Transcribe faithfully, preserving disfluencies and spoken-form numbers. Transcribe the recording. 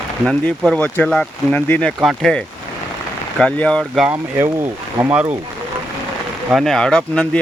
નંદી પર વચેલા નંદીને કાંઠે કાલિયાવાડ ગામ એવું અમારું અને હડપ નંદી.